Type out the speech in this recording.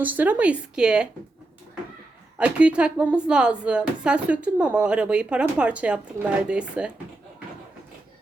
Çalıştıramayız ki. Aküyü takmamız lazım. Sen söktün mü ama arabayı? Paramparça yaptın neredeyse.